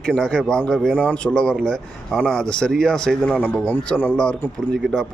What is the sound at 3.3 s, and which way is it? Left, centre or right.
Speech, left.